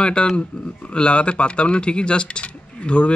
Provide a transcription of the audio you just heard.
এটা লাগাতে পারতাম না ঠিকই, জাস্ট ধরবে।